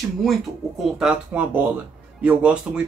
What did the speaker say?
Muito o contato com a bola. E eu gosto muito.